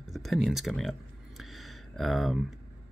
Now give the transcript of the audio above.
The pinions coming up.